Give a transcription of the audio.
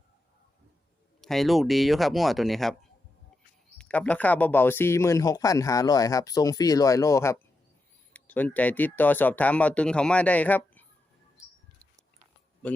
ให้ลูกดีอยู่ครับงัวตัวนี้ครับ กับราคาเบาๆ46,500ครับส่งฟรี100 โลครับ สนใจติดต่อสอบถามเบาตึงเข้ามาได้ครับ